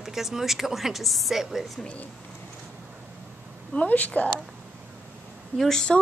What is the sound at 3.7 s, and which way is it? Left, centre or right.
Speech, left.